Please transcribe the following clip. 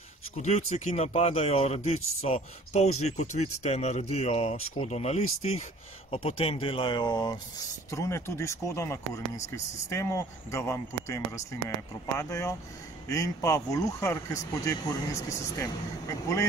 Škodljivci, ki napadajo radič, so polži, kot vidite, naredijo škodo na listih, potem delajo strune tudi škodo na koreninskem sistemu, da vam potem rastline propadajo, in pa voluhar, ki spodje koreninski sistem. Med boleznimi